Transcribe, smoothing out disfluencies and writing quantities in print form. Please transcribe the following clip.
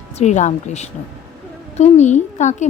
শ্রীরামকৃষ্ণ, তুমি তাকে